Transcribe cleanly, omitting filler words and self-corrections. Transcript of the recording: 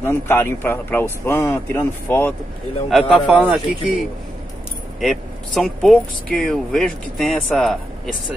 Dando carinho para os fãs, tirando foto. Ele é um Aí eu tava falando aqui que são poucos que eu vejo que tem essa